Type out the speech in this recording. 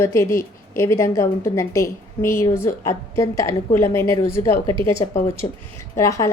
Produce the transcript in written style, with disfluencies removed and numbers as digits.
తేదీ ఏ విధంగా ఉంటుందంటే మీ రోజు అత్యంత అనుకూలమైన రోజుగా ఒకటిగా చెప్పవచ్చు. గ్రహాల.